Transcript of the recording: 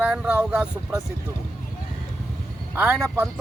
నారాయణరావుగా సుప్రసిద్ధుడు. ఆయన